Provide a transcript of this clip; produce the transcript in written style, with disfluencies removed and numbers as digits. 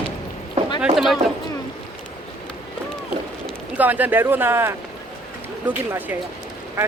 맛있어, 맛있어. 이거 완전 메로나 녹인 맛이에요.